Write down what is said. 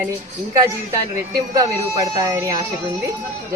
ఇంకా జీవితాలు రెట్టింపుగా మెరుగుపడతాయని ఆశగా ఉంది.